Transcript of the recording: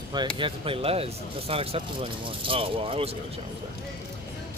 He has to play Les. That's not acceptable anymore. Oh, well, I wasn't going to challenge that.